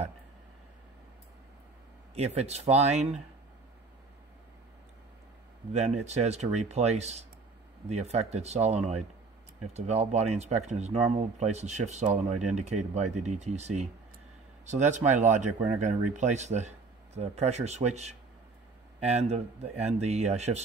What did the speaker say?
If it's fine, then it says to replace the affected solenoid. If the valve body inspection is normal, replace the shift solenoid indicated by the DTC. So that's my logic. We're not going to replace the pressure switch and the shift.